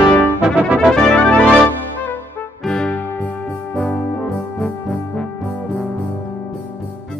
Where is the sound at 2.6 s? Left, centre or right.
Centre.